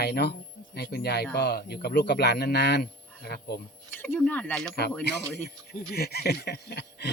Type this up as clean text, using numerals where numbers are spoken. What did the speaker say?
เนาะให้คุณยายก็อยู่กับลูกกับหลานนานๆนะครับผม อยู่นั่นแหละแล้ว ครับ ก็เฮ้ยเนาะเฮ้ย